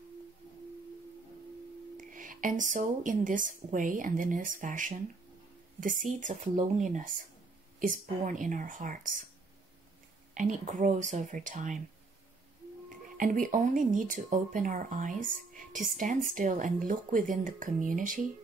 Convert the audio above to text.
And so in this way and in this fashion, the seeds of loneliness is born in our hearts, and it grows over time. And we only need to open our eyes to stand still and look within the community.